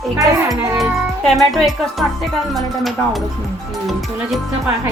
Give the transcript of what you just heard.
काय राहणार आहे? टोमॅटो एकच टाकते, कारण मला टोमॅटो आवडत नाही. तुला जितकं.